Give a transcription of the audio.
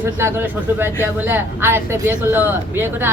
না করে শ্বশুর বাড়িতে বলে আর একটা বিয়ে করলো, বিয়ে করে।